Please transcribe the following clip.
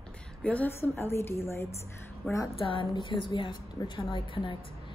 We also have some LED lights. We're not done because we're trying to like connect.